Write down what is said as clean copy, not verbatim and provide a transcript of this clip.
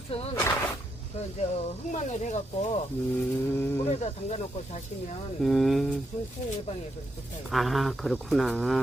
흑마늘 해갖고 물에다 담가놓고 자시면 중풍 예방에 그렇게 좋다요. 아, 그렇구나.